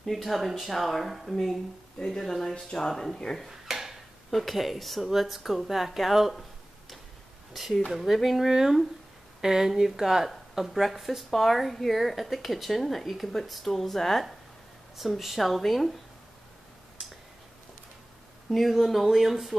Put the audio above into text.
New tub and shower. I mean, they did a nice job in here. Okay, so let's go back out to the living room, and you've got a breakfast bar here at the kitchen that you can put stools at, some shelving, new linoleum floor.